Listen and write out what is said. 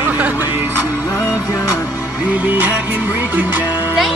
Ways to love ya. Maybe I can break you down.